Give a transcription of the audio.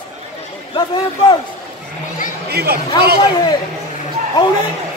Left hand first. Now right hand. Hold it.